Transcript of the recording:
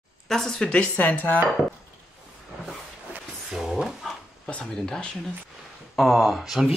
Das ist für dich, Santa. So, was haben wir denn da Schönes? Oh, schon wieder.